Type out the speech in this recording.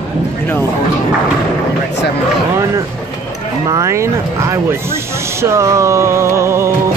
You know, You're at 7. On mine, I was so.